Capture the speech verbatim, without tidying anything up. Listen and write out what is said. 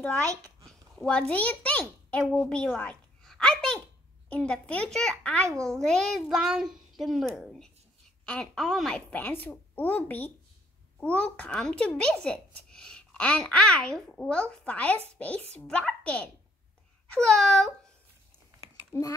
Like, what do you think it will be like? I think in the future I will live on the moon, and all my friends will be will come to visit, and I will fly a space rocket. Hello. Now.